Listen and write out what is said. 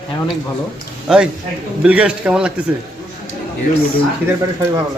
হ্যাঁ, অনেক ভালো। এই বিল গেস্ট, কেমন লাগতেছে? খিদের পেটে সবই ভালো।